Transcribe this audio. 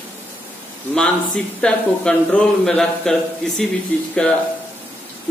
मानसिकता को कंट्रोल में रखकर किसी भी चीज का।